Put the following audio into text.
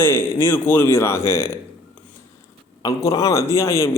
நீர் கூறுவீராக. அல் குர்ஆன் அத்தியாயம்.